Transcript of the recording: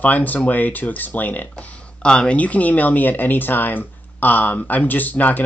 Find some way to explain it. And you can email me at any time. I'm just not going